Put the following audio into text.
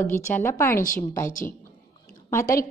बगीचाला पाणी शिंपायची. म्हातारी.